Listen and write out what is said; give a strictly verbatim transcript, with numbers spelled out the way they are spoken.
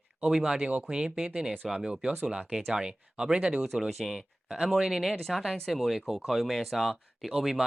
အိုဘီမာတင်ကိုခွင့်ရေးပေးသင့်တယ်ဆိုတာမျိုးပြောဆိုလာခဲ့ကြတယ်။ပရိသတ်တို့ဆိုလို့ရှိရင်အမိုရင်အနေနဲ့တခြားတိုက်စစ်မှူးတွေကိုခေါ်ယူမဲ့အစားဒီအိုဘီမာ